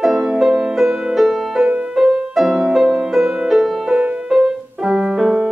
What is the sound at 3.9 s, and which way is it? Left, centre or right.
Music, centre.